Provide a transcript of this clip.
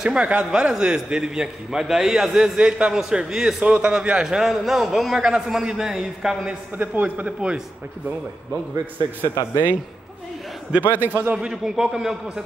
Tinha marcado várias vezes dele vir aqui, mas daí às vezes ele tava no serviço ou eu tava viajando. Não, vamos marcar na semana que vem. E ficava nesse pra depois, pra depois. Mas que bom, velho. Bom ver que você tá bem. Depois eu tenho que fazer um vídeo com qual caminhão que você